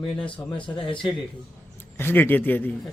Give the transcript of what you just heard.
મમ્મીને સમય સાથે એસિડિટી. એસિડિટી હતી.